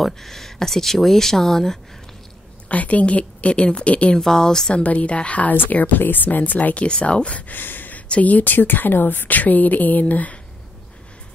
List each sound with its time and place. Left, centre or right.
0.0 s speech: centre
2.7 s speech: left; by 4.7 s centre
4.7 s speech: left
7.6 s a sound: left
8.2 s a woman's voice: left